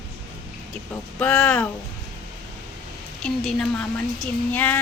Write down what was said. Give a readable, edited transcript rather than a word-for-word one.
Ti pawpaw. Hindi namamantin niya.